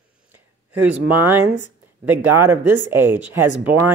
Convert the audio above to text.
Whose minds the God of this age has blinded.